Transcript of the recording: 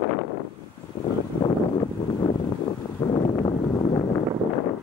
(no speech)